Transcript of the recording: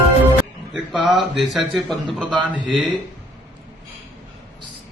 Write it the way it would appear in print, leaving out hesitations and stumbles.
एक पहा, देशाचे पंतप्रधान हे.